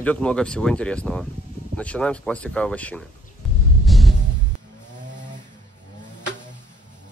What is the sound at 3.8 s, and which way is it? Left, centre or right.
Music, centre.